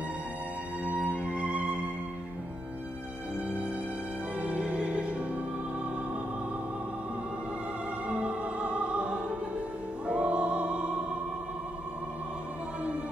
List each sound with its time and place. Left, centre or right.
0.8 s music: right
4.4 s music: right
8.1 s music: right